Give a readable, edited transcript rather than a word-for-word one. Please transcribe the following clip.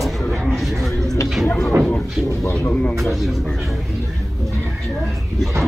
Bak, bundan.